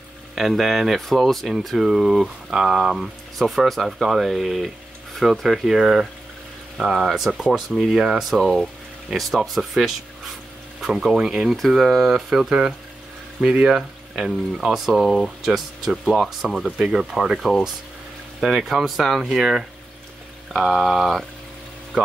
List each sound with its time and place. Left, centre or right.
0.4 s speech: centre
8.4 s speech: centre
11.4 s speech: centre
20.8 s speech: centre